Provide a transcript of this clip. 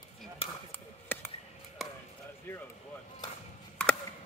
All right, zeros, 1.